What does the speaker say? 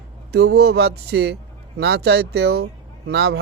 তবুও বাঁচছি না চাইতেও না।